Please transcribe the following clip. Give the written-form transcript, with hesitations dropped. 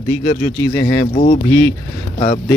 दीगर जो चीज़ें हैं वो भी।